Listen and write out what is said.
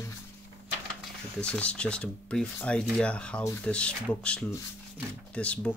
This is just a brief idea how this book.